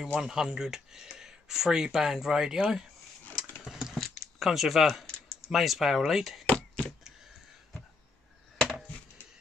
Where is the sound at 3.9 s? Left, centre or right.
Centre.